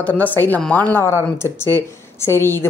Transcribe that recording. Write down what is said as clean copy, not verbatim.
பார்த்துருந்தா சைடில் மான்லாம் வர ஆரம்பிச்சிருச்சு. சரி இது.